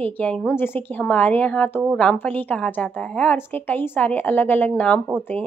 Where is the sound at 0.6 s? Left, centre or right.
Left.